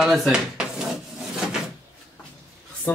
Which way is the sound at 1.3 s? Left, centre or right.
Centre.